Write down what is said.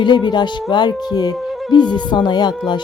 Öyle bir aşk ver ki bizi sana yaklaştırsın.